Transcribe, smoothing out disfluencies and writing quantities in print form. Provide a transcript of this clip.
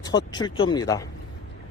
첫 출조입니다.